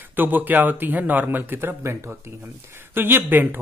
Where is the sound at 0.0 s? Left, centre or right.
Right.